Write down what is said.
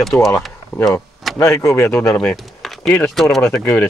Ja tuolla, joo. Näihin kuvia tunnelmiin. Kiitos turvallisesta kyydistä.